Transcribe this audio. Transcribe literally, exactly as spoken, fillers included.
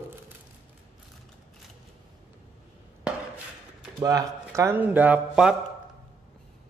Bahkan dapat.